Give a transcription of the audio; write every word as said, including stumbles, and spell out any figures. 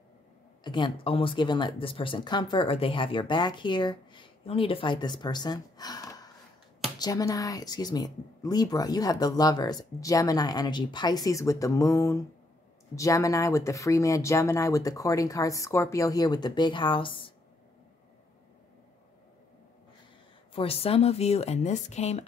Again, almost giving like this person comfort, or they have your back here. You don't need to fight this person. Gemini, excuse me, Libra, you have the Lovers, Gemini energy, Pisces with the moon, Gemini with the free man, Gemini with the courting card, Scorpio here with the big house. For some of you, and this came